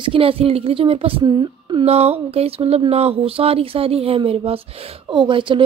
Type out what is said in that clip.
Skin ऐसी नहीं लिख रही जो मेरे पास ना गाइस, मतलब ना हो, सारी सारी है मेरे पास। ओ गाइस चलो।